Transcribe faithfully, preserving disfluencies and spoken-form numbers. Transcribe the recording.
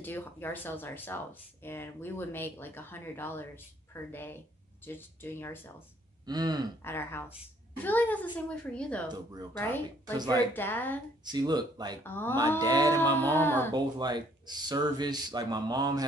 Do yard sales ourselves, and we would make like a hundred dollars per day just doing yard sales Mm. at our house. I feel like that's the same way for you though, The real right? topic. 'Cause Like your like, dad. see, look, like my dad and my mom are Ah. both like service. Like my mom has.